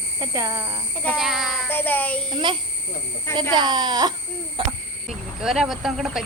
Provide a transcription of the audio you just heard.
Tata. Bye bye. അമ്മേ, ടാറ്റാ. ഒരബദ്ധം കൂടെ.